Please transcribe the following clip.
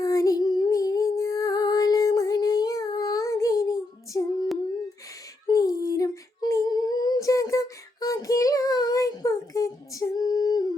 മിഴിഞ്ഞാലമണയാതിരിച്ചും നേരം നെഞ്ചകം അഖിലായി പുകച്ചും.